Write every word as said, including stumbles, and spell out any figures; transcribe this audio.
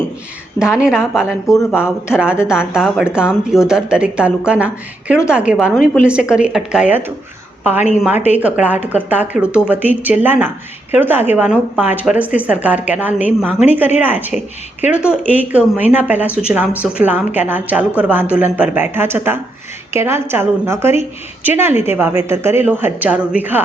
ધાનેરા, પાલનપુર, વાવ, થરાદ, દાંતા, વડગામ, દિયોદર દરેક તાલુકાના ખેડૂત આગેવાનોની પોલીસે કરી અટકાયત. પાણી માટે કકળાટ કરતા ખેડૂતો વતી જિલ્લાના ખેડૂત આગેવાનો પાંચ વર્ષથી સરકાર કેનાલની માંગણી કરી રહ્યા છે. ખેડૂતો એક મહિના પહેલા સુજલામ સુફલામ કેનાલ ચાલુ કરવા આંદોલન પર બેઠા છતાં કેનાલ ચાલુ ન કરી, જેના લીધે વાવેતર કરેલો હજારો વીઘા.